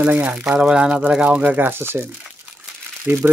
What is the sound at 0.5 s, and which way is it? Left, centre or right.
Speech, centre.